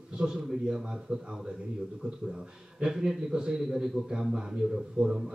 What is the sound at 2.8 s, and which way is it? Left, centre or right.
A man's voice, centre.